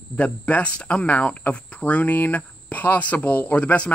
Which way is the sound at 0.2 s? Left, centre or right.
Left.